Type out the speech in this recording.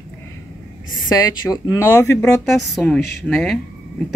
7, 8, 9 brotações, né? Então,